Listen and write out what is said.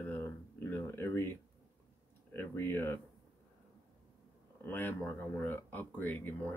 And you know, every landmark I want to upgrade and get more.